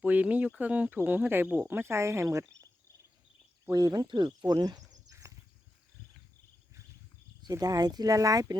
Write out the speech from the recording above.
ปุ๋ยมีอยู่ครึ่งถุงให้ได้บุมาใส่ให้หมด ปุ๋ยมันถือฝน เสียดายที่ละลายเป็น